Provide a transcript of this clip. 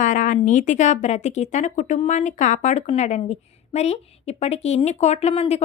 నీతిగా బ్రతికి తన కుటుంబాన్ని కాపాడుకున్నాడండి. మరి ఇప్పటికి ఇన్ని కోట్ల మంది.